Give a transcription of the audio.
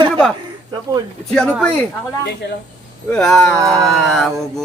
Sino ba? Sa pool. Si ano pa eh? Ako lang. Hindi, siya lang. Ah, ubo.